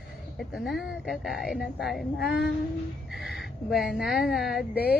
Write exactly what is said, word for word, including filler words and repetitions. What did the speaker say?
Ito na, kakain na tayo ng banana day.